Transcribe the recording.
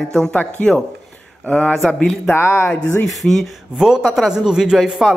Então tá aqui, ó, as habilidades, enfim. Vou estar trazendo o vídeo aí falando.